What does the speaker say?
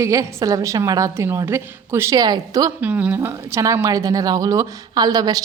ಹೀಗೆ ಸೆಲೆಬ್ರೇಷನ್ ಮಾಡತ್ತೀವಿ ನೋಡಿರಿ. ಖುಷಿ ಆಯಿತು, ಚೆನ್ನಾಗಿ ಮಾಡಿದ್ದಾನೆ ರಾಹುಲು. All the best.